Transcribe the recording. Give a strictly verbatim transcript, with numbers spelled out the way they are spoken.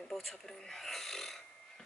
Boodschappen doen.